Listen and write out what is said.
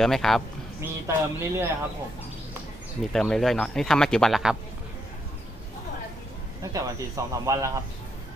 อะไหมครับ มีเติมเรื่อยๆครับผม มีเติมเรื่อยๆเนาะนี่ทำมากี่วันแล้วครับ ตั้งแต่วันที่2-3 วันแล้วครับ